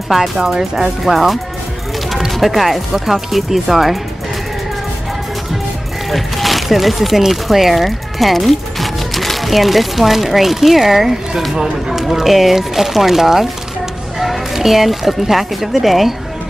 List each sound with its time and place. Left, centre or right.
0.1 s speech: centre
2.4 s speech: centre
6.0 s speech: centre
11.5 s speech: centre